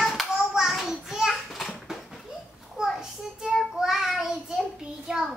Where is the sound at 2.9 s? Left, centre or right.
Centre.